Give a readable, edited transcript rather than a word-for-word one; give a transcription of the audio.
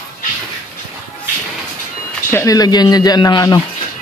Kaya nilagyan niya dyan ng ano.